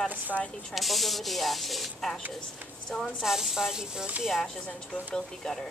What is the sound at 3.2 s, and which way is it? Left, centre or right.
Speech, centre.